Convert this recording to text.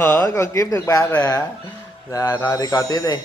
Con kiếm được ba rồi hả? Rồi thôi đi coi tiếp đi.